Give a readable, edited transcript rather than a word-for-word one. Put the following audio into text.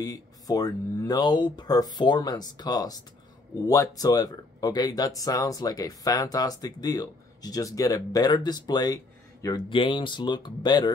For no performance cost whatsoever. Okay, that sounds like a fantastic deal. You just get a better display, your games look better.